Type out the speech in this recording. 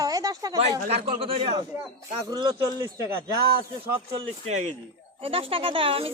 এই 10 টাকা দাও। কাকরুল 40 টাকা, যা আছে সব 40 টাকা কেজি। এই 10 টাকা দাও আমি।